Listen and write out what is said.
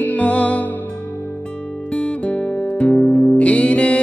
Mo.